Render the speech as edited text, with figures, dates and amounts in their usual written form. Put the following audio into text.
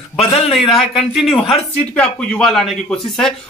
बदल नहीं रहा है, कंटिन्यू हर सीट पे आपको युवा लाने की कोशिश है।